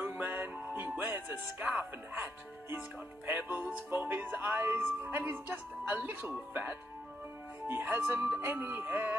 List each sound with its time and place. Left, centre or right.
0.0 s music: right
3.3 s speech: right